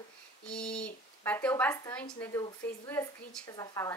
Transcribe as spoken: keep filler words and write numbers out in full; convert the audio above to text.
E bateu bastante, né, deu, fez duras críticas à fala.